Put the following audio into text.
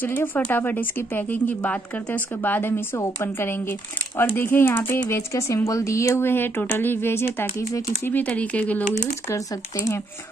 चलिए फटाफट इसकी पैकिंग की बात करते हैं, उसके बाद हम इसे ओपन करेंगे। और देखिए यहाँ पे वेज का सिंबल दिए हुए हैं, टोटली वेज है, ताकि इसे किसी भी तरीके के लोग यूज कर सकते हैं।